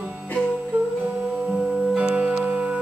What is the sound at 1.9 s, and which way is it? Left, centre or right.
Music, centre.